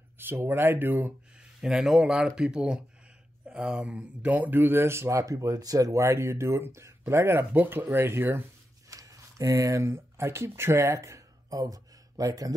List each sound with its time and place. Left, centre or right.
0.2 s speech: right
1.6 s a man's voice: centre; by 5.2 s right
5.2 s speech: right
6.0 s speech: right
7.5 s speech: right
8.8 s speech: right